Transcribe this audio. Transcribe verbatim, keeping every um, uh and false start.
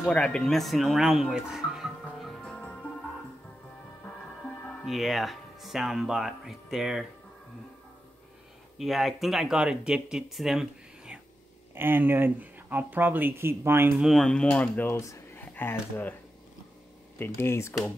What I've been messing around with. Yeah, Soundbot right there. Yeah, I think I got addicted to them. And uh, I'll probably keep buying more and more of those as uh, the days go